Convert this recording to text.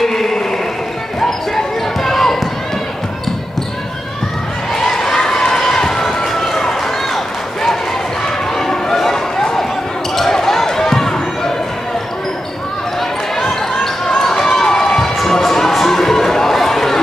22 off the